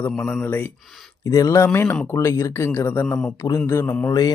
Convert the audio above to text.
மனநிலை, இது எல்லாமே நமக்குள்ளே இருக்குங்கிறத நம்ம புரிந்து நம்மளே.